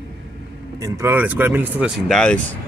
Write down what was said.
Entrar a la escuela, miren estas vecindades.